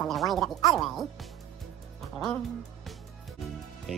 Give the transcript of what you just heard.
I'm going to wind it up the other way. Wrap it around.